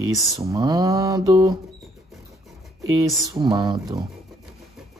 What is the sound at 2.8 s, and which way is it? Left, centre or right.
Speech, centre.